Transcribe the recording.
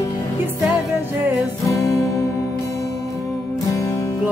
Que serve a Jesus.